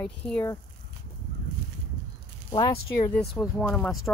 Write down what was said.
Right here. Last year this was one of my